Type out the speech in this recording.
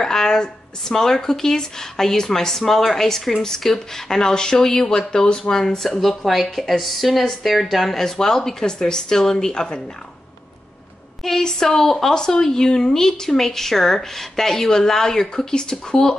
Smaller cookies, I use my smaller ice cream scoop, and I'll show you what those ones look like as soon as they're done as well, because they're still in the oven now. Okay, so also you need to make sure that you allow your cookies to cool.